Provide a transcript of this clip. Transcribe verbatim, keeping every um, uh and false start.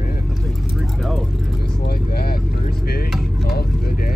That thing freaked out. Just like that. First fish of the day.